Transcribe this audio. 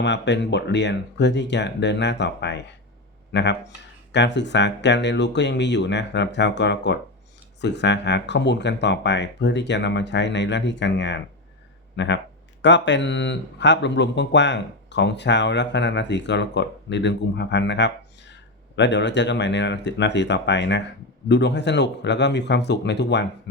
มาเป็นบทเรียนเพื่อที่จะเดินหน้าต่อไป นะครับ การศึกษาการเรียนรู้ก็ยังมีอยู่นะสำหรับชาวกรกฎ ศึกษาหาข้อมูลกันต่อไป เพื่อที่จะนำมาใช้ในหน้าที่การงาน นะครับ ก็เป็นภาพรวมๆกว้างๆของชาวลัคนาราศีกรกฎในเดือนกุมภาพันธ์นะครับ แล้วเดี๋ยวเราเจอกันใหม่ในราศีต่อไปนะ ดูดวงให้สนุกแล้วก็มีความสุขในทุกวัน